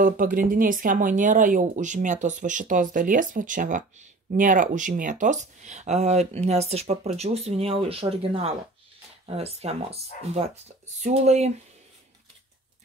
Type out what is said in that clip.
Pagrindiniai schemoj nėra jau užžymėtos va šitos dalies, va čia va, nėra užžymėtos, nes iš pat pradžių siuvinėjau iš originalo schemos. Vat, siūlai.